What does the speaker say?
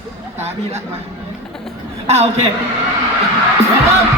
ตาพี่ละมา โอเค เริ่ม